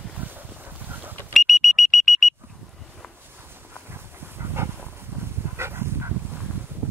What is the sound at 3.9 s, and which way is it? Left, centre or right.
Dog, right.